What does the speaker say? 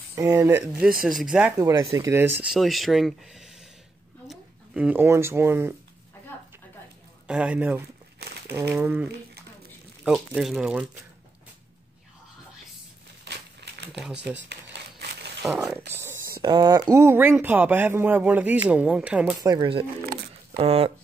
And this is exactly what I think it is. Silly string. An orange one. I got yellow. I know. Oh, there's another one. What the hell is this? Alright. Ooh, Ring Pop. I haven't had one of these in a long time. What flavor is it?